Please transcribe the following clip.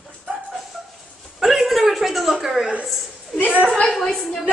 I don't even know which way the locker is. This is my voice and you're.